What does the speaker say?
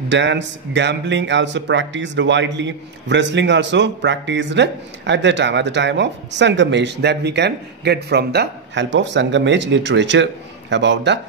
Dance, gambling also practiced widely. Wrestling also practiced at the time of Sangam Age, that we can get from the help of Sangam Age literature about the